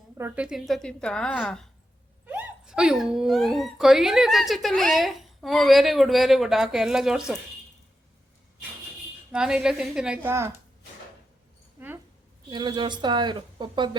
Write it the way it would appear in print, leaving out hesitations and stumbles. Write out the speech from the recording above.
ರೊಟ್ಟಿ ತಿಂತ ತಿಂತ, ಅಯ್ಯೋ, ಕೈನೇ ಕಚ್ಚುತ್ತಲ್ಲಿ. ಹ್ಞೂ, very good, very good. ಹಾಕು, ಎಲ್ಲ ಜೋಡಿಸು. ನಾನು ಇಲ್ಲೇ ತಿಂತೀನಿ, ಆಯ್ತಾ? ಹ್ಞೂ, ಎಲ್ಲ ಜೋಡಿಸ್ತಾ ಇರು. ಪಪ್ಪದ.